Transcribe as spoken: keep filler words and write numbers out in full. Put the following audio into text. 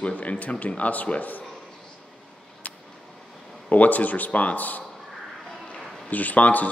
With and tempting us with. But what's his response? His response is